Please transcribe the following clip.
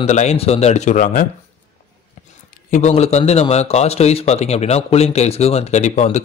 அந்த லைன்ஸ் வந்து அடிச்சு விட்றாங்க. இப்போ உங்களுக்கு வந்து நம்ம காஸ்ட் வைஸ் பார்த்தீங்க அப்படின்னா கூலிங் டைல்ஸுக்கு வந்து கண்டிப்பாக வந்து